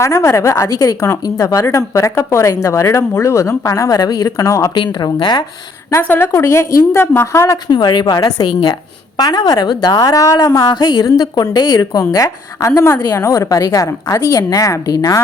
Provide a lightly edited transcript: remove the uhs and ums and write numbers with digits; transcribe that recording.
பணவரவு அதிகரிக்கணும், இந்த வருடம் பிறக்க போகிற இந்த வருடம் முழுவதும் பணவரவு இருக்கணும் அப்படின்றவங்க நான் சொல்லக்கூடிய இந்த மகாலட்சுமி வழிபாடை செய்யுங்க. பணவரவு தாராளமாக இருந்து கொண்டே இருக்குங்க. அந்த மாதிரியான ஒரு பரிகாரம். அது என்ன அப்படின்னா,